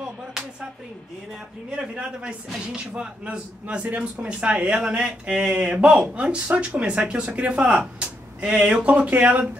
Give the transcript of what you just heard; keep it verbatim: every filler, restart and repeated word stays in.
Bom, bora começar a aprender, né? A primeira virada vai ser, a gente vai, nós, nós iremos começar ela, né? É, bom, antes só de começar aqui, eu só queria falar. É, eu coloquei ela.